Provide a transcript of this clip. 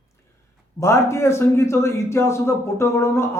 ಭಾರತೀಯ ಸಂಗೀತದ ಇತಿಹಾಸದ ಪುಟಗಳನ್ನು.